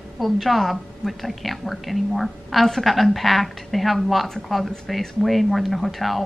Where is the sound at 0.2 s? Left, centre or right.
Centre.